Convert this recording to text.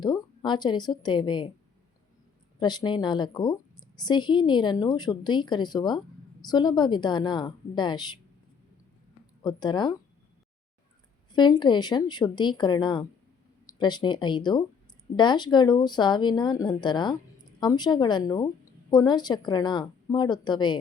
ಆಚರಿಸುತ್ತೇವೆ. ಪ್ರಶ್ನೆ 4: ಸಿಹಿ ನೀರನ್ನು ಶುದ್ಧೀಕರಿಸುವ ಸುಲಭ ವಿಧಾನ ಡ್ಯಾಶ್. ಉತ್ತರ: ಫಿಲ್ಟ್ರೇಷನ್, ಶುದ್ಧೀಕರಣ. ಪ್ರಶ್ನೆ 5: ಡ್ಯಾಶ್ಗಳು ಸಾವಿನ ನಂತರ ಅಂಶಗಳನ್ನು ಪುನರ್ಚಕ್ರಣ ಮಾಡುತ್ತವೆ.